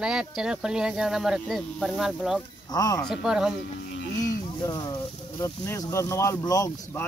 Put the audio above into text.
नया चैनल खोलनी है जहाँ नाम रत्नेश बरनवाल ब्लॉग। हाँ, से पर हम ई रत्नेश बर्नवाल ब्लॉग्स बा।